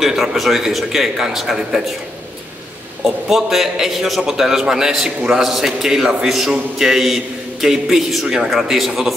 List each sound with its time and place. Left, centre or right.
0.0 s a man's voice: centre
3.3 s a man's voice: centre